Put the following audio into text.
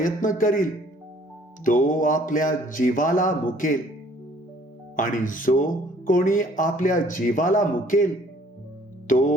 प्रयत्न करील तो आपल्या जीवाला मुकेल, आणि जो कोणी आपल्या जीवाला मुकेल तो.